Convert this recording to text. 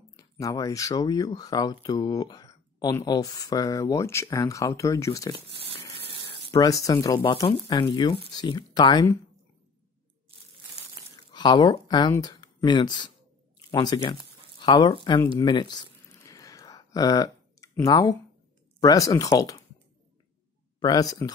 Now I show you how to on-off watch and how to adjust it. Press central button and you see time, hour and minutes. Once again, hour and minutes. Now press and hold. Press and